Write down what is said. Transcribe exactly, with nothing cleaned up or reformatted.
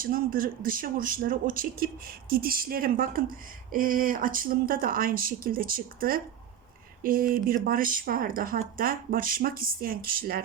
Dışa vuruşları, o çekip gidişlerim. Bakın e, açılımda da aynı şekilde çıktı. E, bir barış vardı, hatta barışmak isteyen kişiler.